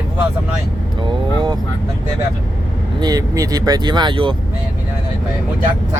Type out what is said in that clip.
เป็นผู้บ่าวซ้ำน้อย โอ้ ตั้งแต่แบบ มีที่ไปที่มาอยู่ แม่นมีอะไรไปฮู้จักส